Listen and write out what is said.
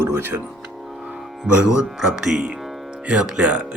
वचन. भगवत प्राप्ती हे आपल्या.